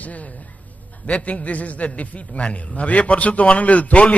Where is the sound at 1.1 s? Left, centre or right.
Left.